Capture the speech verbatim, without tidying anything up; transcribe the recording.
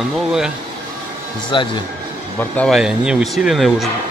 Новая. Сзади бортовая не усиленная уже.